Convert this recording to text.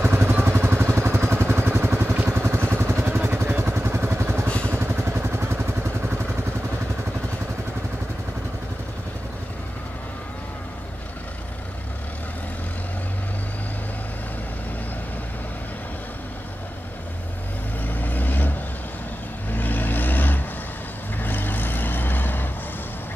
(no speech)